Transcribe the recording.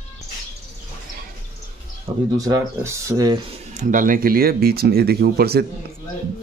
अभी दूसरा डालने के लिए बीच में ये देखिए ऊपर से।